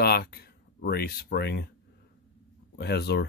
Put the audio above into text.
Stock race spring has the